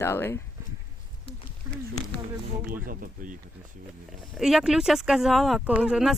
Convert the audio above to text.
Дали. Можна було завтра приїхати сьогодні. Як Люся сказала, коли вона.